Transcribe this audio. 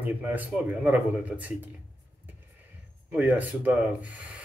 Магнитной основе, она работает от сети. Ну, я сюда.